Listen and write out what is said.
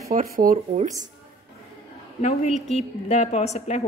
For 4 volts. Now we'll keep the power supply.